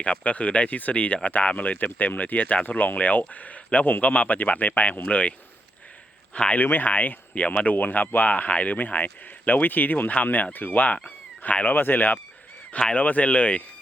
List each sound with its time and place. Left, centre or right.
0.0 s speech: left
6.3 s speech: left
6.6 s speech: left
10.8 s speech: left
13.0 s speech: left